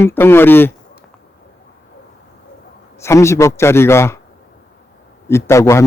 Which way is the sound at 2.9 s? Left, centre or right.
Centre.